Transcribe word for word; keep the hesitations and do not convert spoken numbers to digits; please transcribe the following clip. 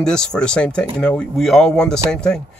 This for the same thing. You know, we, we all want the same thing.